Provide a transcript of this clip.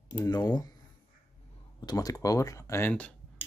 No automatic power and.